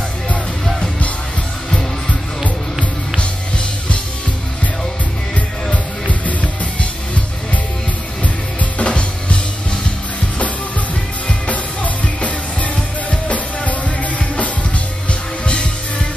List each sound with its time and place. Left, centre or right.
3.2 s music: left
8.2 s drum kit: left
11.2 s music: left
15.0 s music: left